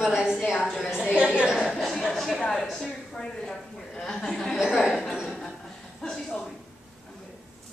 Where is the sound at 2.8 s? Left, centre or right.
Centre.